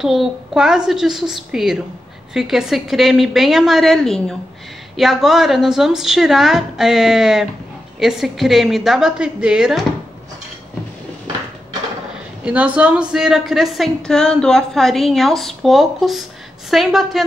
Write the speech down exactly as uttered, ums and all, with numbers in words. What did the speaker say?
Quase de suspiro. Fica esse creme bem amarelinho. E agora nós vamos tirar é, esse creme da batedeira e nós vamos ir acrescentando a farinha aos poucos, sem bater.